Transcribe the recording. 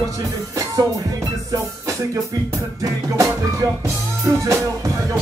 Rushing it, so hang yourself to your feet, could dangle under your build your empire.